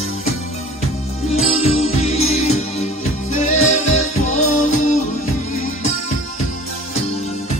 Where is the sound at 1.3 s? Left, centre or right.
Centre.